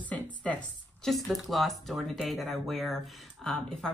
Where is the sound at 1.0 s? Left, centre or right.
Centre.